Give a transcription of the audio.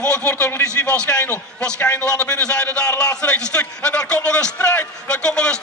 Gevolgd wordt door Lizzie van Schijndel. Van Schijndel aan de binnenzijde daar, laatste rechte stuk. En daar komt nog een strijd. Daar komt nog een